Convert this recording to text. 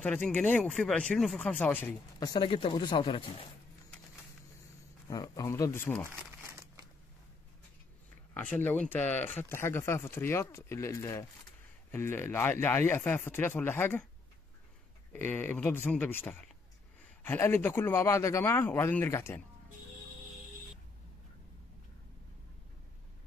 30 جنيه، وفي ب 20 وفي ب 25، بس أنا جبت أبو 39. اهو مضاد سموم اهو، عشان لو انت خدت حاجة فيها فطريات، العليقه فيها فطريات ولا حاجة، مضاد السموم ده بيشتغل. هنقلب ده كله مع بعض يا جماعة وبعدين نرجع تاني.